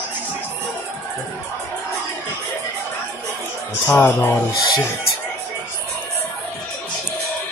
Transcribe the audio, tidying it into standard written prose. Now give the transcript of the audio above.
I'm tired of all this shit.